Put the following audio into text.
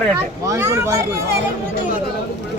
വാങ്ങിക്കോളി, വാങ്ങിക്കോളി.